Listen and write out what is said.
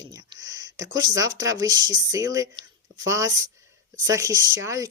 Також завтра вищі сили вас захищають.